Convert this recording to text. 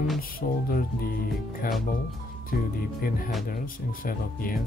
Solder the cable to the pin headers instead of the